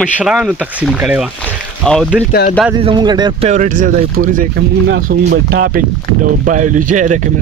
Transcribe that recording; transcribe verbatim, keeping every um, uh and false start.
مشرانو تقسیم کړی وه. او دلته دا ځای زمونږ ډېر favourite ځای دی، پورې ځای کې مونږ ناست وو، مونږ به topic د بایولوژي د.